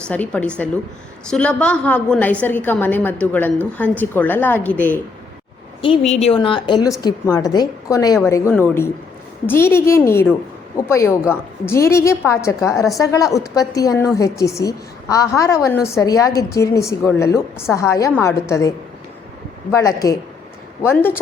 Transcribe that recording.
ಸರಿಪಡಿಸಲು ಸುಲಭ ಹಾಗೂ ನೈಸರ್ಗಿಕ ಮನೆಮದ್ದುಗಳನ್ನು ಹಂಚಿಕೊಳ್ಳಲಾಗಿದೆ. ಈ ವಿಡಿಯೋನ ಎಲ್ಲೂ ಸ್ಕಿಪ್ ಮಾಡದೆ ಕೊನೆಯವರೆಗೂ ನೋಡಿ. ಜೀರಿಗೆ ನೀರು ಉಪಯೋಗ: ಜೀರಿಗೆ ಪಾಚಕ ರಸಗಳ ಉತ್ಪತ್ತಿಯನ್ನು ಹೆಚ್ಚಿಸಿ ಆಹಾರವನ್ನು ಸರಿಯಾಗಿ ಜೀರ್ಣಿಸಿಕೊಳ್ಳಲು ಸಹಾಯ ಮಾಡುತ್ತದೆ. ಬಳಕೆ: 1.